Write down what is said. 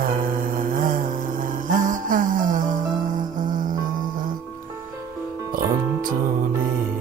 অন্তনে।